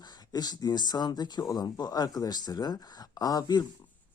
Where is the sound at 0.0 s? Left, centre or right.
Left.